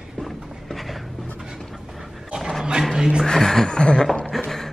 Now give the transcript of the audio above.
Oh, my legs.